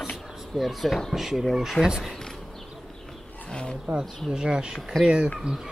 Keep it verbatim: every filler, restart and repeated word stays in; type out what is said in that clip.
Sper să și reușesc. Uitați, deja și cred.